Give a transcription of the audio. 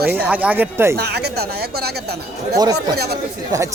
এই আগেরটাই? না, আগের দানা, একবার আগের দানা। পরেরটা। আবার করছিলাম।